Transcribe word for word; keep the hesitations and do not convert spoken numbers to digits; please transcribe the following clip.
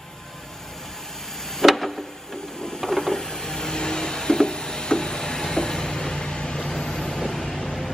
(no speech)